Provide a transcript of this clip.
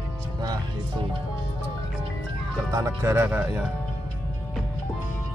Nah, itu Kertanegara kayaknya.